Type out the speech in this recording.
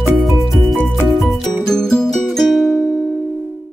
(no speech)